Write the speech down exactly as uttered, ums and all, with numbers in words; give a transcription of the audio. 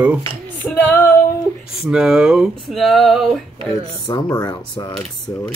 Snow! Snow. Snow. It's summer outside, silly.